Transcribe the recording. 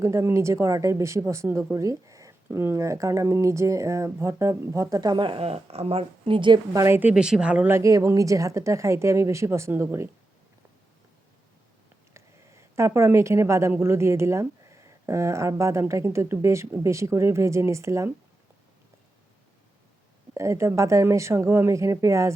কিন্তু আমি নিজে করাটাই বেশি পছন্দ করি, কারণ আমি নিজে ভর্তাটা আমার আমার নিজে বানাইতে বেশি ভালো লাগে এবং নিজের হাতেরটা খাইতে আমি বেশি পছন্দ করি। তারপর আমি এখানে বাদামগুলো দিয়ে দিলাম। আর বাদামটা কিন্তু একটু বেশ বেশি করে ভেজে নিছিলাম। এটা বাদামের সঙ্গেও আমি এখানে পেঁয়াজ।